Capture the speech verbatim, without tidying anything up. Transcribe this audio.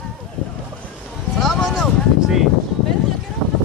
Vámonos. Sí.